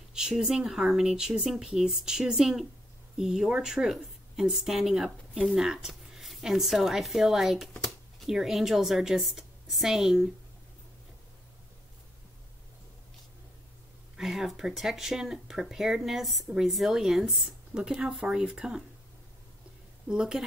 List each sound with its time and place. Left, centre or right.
0.1 s a woman's voice: centre
7.7 s a sound: centre
8.3 s speech: centre
14.1 s speech: centre
20.1 s a woman's voice: centre